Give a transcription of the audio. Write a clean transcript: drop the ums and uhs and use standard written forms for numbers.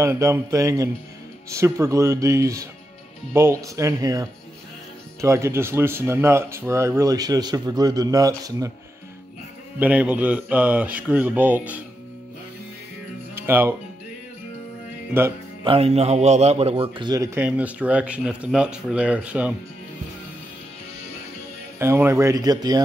A dumb thing and superglued these bolts in here so I could just loosen the nuts, where I really should have superglued the nuts and then been able to screw the bolts out. That I don't even know how well that would have worked, because it had came this direction if the nuts were there. So, and the only way to get the